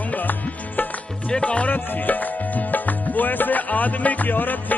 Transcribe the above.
एक औरत थी, वो ऐसे आदमी की औरत थी।